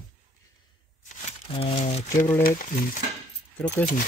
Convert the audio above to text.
Chevrolet, creo que es.